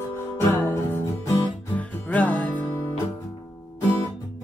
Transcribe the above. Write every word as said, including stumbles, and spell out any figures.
Rise, rise.